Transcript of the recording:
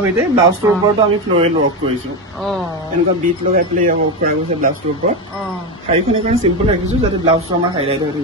সৈতে ব্লাউজটোৰ ওপৰতো আমি ফ্ল'ৰেল ৱৰ্ক কৰিছো। এনেকুৱা বিট লগাই পেলাই ৱৰ্ক কৰা গৈছে ব্লাউজটোৰ ওপৰত। শাৰীখন সেইকাৰণে চিম্পল ৰাখিছো, যাতে ব্লাউজটো আমাৰ হাইলাইট হৈ থাকিব।